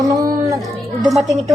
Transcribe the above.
Nung dumating ito.